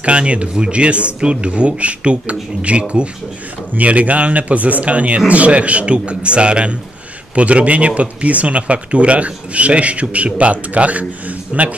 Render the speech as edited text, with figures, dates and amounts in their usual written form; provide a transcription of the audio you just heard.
Pozyskanie 22 sztuk dzików, nielegalne pozyskanie 3 sztuk saren, podrobienie podpisu na fakturach w 6 przypadkach na